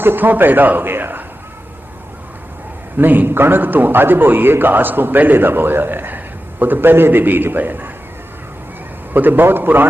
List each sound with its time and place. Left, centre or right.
0.0 s a man's voice: right
3.0 s a man's voice: right
3.2 s a man's voice: right
9.1 s a man's voice: right